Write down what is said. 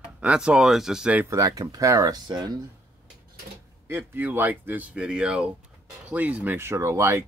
That's all there is to say for that comparison. If you like this video, please make sure to like,